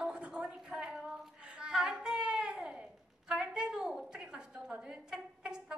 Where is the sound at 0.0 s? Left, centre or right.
Centre.